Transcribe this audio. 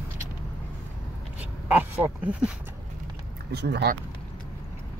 Oh, fuck. It's really hot.